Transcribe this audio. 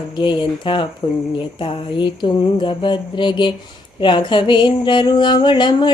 ಎಂಥ ಪುಣ್ಯ ತಾಯಿ ತುಂಗಭದ್ರೆಗೆ. ರಾಘವೇಂದ್ರರು ಅವಳ.